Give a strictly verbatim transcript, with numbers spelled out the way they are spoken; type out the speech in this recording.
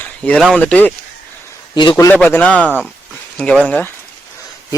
இதெல்லாம் வந்துட்டு இதுக்குள்ளே பார்த்தீங்கன்னா இங்கே பாருங்க.